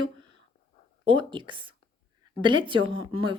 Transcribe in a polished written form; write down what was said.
ОХ. Для цього ми